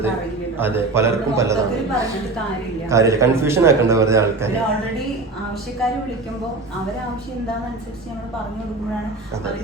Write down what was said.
അതെ, പലർക്കും പലതാണ്. മൊത്തത്തിൽ പറഞ്ഞിട്ട് കാര്യമില്ല. കാര്യമില്ല, കൺഫ്യൂഷൻ ആക്കണ്ട വെറുതെ ആൾക്കാരെ. ഓൾറെഡി ആവശ്യക്കാർ വിളിക്കുമ്പോൾ അവരാവശ്യം എന്താണെന്നനുസരിച്ച് നമ്മൾ പറഞ്ഞു കൊടുക്കുമ്പോഴാണ്.